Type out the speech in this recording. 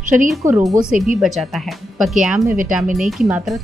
शरीर को रोगों से भी बचाता है। पके आम में विटामिन ए की मात्रा